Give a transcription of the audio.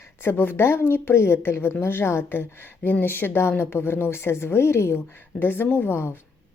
Це був давній приятель ведмежати. Він нещодавно повернувся з вирію, де зимував.